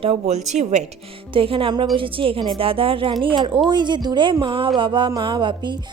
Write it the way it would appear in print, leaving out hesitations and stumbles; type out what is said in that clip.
বলছি, ওয়েট। তো এখানে আমরা বসেছি, এখানে দাদা আর রানী, আর ওই যে দূরে মা বাবা, মা বাপি।